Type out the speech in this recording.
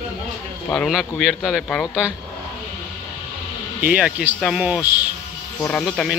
Para una cubierta de parota. Y aquí estamos forrando también